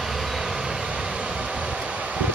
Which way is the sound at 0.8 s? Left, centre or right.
Right.